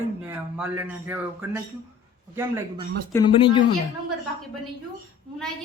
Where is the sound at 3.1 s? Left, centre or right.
Centre.